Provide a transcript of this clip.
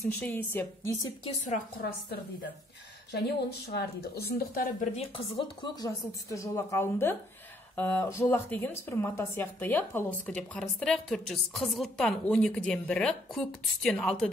Есеп. Есепке сұрақ құрастыр дейді. Және оны шығар дейді. Ұзындықтары бірдей қызғылт, көк, жасыл түсті жолақ алынды. Жолақ дегеніміз бір мата сияқты, иә, полоска деп қарастырайық. 400. Қызғылттан 12-ден бірі, көк түстен 6.